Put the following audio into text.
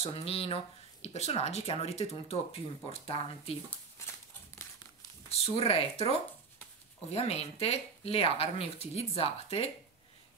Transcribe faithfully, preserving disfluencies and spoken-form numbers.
Sonnino, i personaggi che hanno ritenuto più importanti. Sul retro, ovviamente, le armi utilizzate.